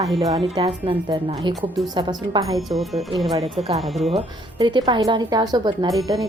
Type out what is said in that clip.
पाहिलं आणि त्याचनंतर ना हे खूप दिवसापासून पाहायचं होतं येरवाड्याचं कारागृह, तर इथे पाहिलं आणि त्यासोबत ना रिटर्न.